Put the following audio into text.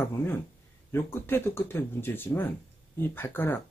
보면 요 끝에도 끝에 문제지만 이 발가락.